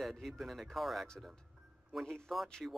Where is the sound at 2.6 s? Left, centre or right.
Centre.